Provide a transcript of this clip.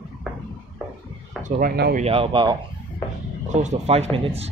So right now we are about close to 5 minutes.